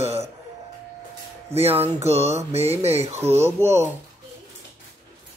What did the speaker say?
两个妹妹和我。